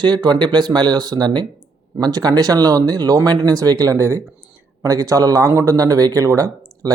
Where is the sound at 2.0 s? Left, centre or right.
Right.